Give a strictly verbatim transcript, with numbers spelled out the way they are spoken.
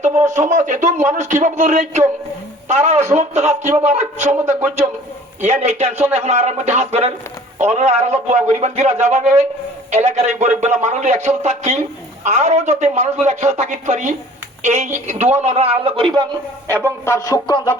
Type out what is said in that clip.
এত বড় সমাজ, এত মানুষ কিভাবে ধরে রাখছেন, তারা অসমাপ্ত কাজ কিভাবে আর সমাধান করছেন, ইয়ান এই টেনশন এখন আর মধ্যে হাত করেন। ওনারা আর দোয়া করিবেন কিরা যাবে এলাকার এই গরিব বেলা মানুষ একসাথে থাকি, আরো যাতে মানুষগুলো একসাথে থাকিতে পারি, এই দোয়া ওনারা আলাদা করিবেন এবং তার সুখ।